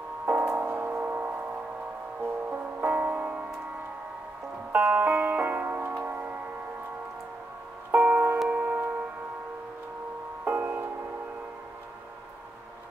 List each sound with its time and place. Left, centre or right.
0.2 s music: centre
2.5 s music: right
4.7 s music: right
7.9 s music: right
10.4 s music: right